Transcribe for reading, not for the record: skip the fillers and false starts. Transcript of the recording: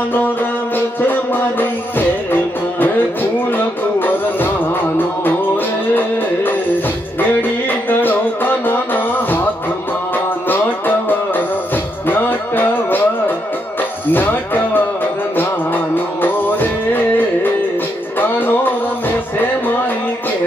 રમે છે મારી કેરમાં. હે ફૂલ કુંવર નાનો રે, ગેડી દડો કાનાના હાથમાં, નટવર નટવર નટવર નાનો રે, કાનો રમે છે મારી.